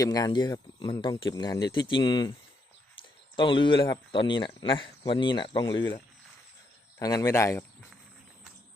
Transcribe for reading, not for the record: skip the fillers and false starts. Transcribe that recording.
ก็บงานเยอะครับ มันต้องเก็บงานเยอะที่จริง ต้องรื้อแล้วครับ ตอนนี้นะวันนี้นะต้องรื้อแล้ว ถ้างั้นไม่ได้ครับ